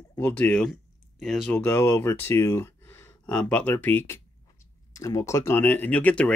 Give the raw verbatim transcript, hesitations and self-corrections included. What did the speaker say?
We'll do is we'll go over to uh, Butler Peak and we'll click on it, and you'll get the